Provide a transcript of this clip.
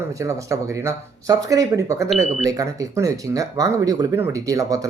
நம்ம சேனலை ஃபஸ்ட்டாக பார்க்குறீங்கன்னா சப்ஸ்கிரைப் பண்ணி பக்கத்தில் இருக்க பெல் ஐக்கானை கிளிக் பண்ணி வச்சுங்க. வாங்க வீடியோ போய் நம்ம டீட்டெயிலாக பார்த்தலாம்.